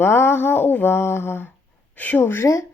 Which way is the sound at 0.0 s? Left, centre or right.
Left.